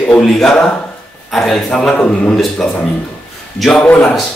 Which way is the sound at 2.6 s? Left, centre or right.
Centre.